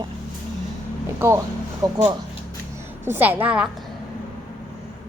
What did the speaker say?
ไอโก้โกโก้ สุดแสนน่ารัก